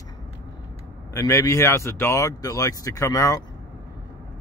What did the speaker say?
And maybe he has a dog that likes to come out.